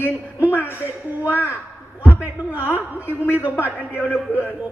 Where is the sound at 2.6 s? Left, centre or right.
Left.